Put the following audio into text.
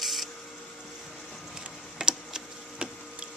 (no speech)